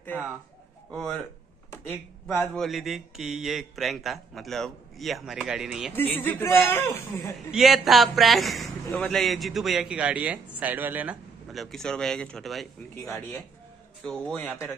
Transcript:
हाँ, और एक बात बोली थी कि ये एक प्रैंक था, मतलब ये हमारी गाड़ी नहीं है, ये था प्रैंक। तो मतलब ये जीतू भैया की गाड़ी है, साइड वाले ना, मतलब किशोर भैया के छोटे भाई, उनकी गाड़ी है। तो वो यहाँ पे।